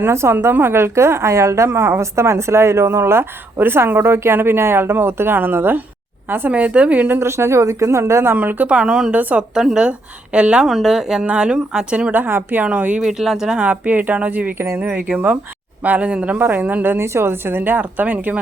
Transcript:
കാരണം സ്വന്തം മകൾക്ക് അയാളുടെ അവസ്ഥ മനസ്സിലായല്ലോ എന്നുള്ള ഒരു സങ്കടമൊക്കെയാണ് പിന്നെ അയാളുടെ മുഖത്ത് കാണുന്നത്. ആ സമയത്ത് വീണ്ടും കൃഷ്ണ ചോദിക്കുന്നുണ്ട്, നമ്മൾക്ക് പണമുണ്ട്, സ്വത്തുണ്ട്, എല്ലാം ഉണ്ട്, എന്നാലും അച്ഛനിവിടെ ഹാപ്പിയാണോ, ഈ വീട്ടിൽ അച്ഛൻ ഹാപ്പി ആയിട്ടാണോ ജീവിക്കണേന്ന് ചോദിക്കുമ്പം ബാലചന്ദ്രൻ പറയുന്നുണ്ട്, നീ ചോദിച്ചതിന്റെ അർത്ഥം എനിക്ക്